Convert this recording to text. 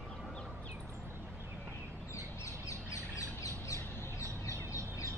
(no speech)